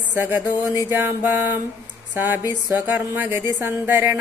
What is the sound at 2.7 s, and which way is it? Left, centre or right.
Speech, right.